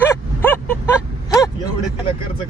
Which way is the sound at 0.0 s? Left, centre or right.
Centre.